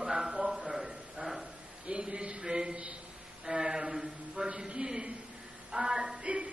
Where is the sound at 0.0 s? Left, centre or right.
Centre.